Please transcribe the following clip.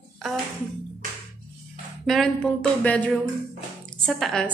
Meron pong 2 bedroom sa taas.